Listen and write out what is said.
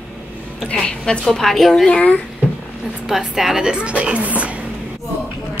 Okay, let's go potty and then let's bust out of this place.